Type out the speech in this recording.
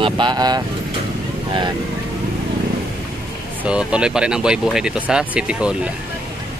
Paa. Ayan. So tuloy pa rin ang buhay-buhay dito sa City Hall.